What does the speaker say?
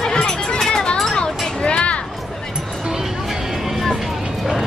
这每个这么大的玩偶好值啊！